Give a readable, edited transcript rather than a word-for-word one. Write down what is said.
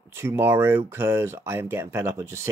tomorrow because I am getting fed up of just